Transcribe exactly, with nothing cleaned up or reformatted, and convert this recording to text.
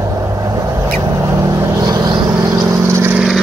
(no speech)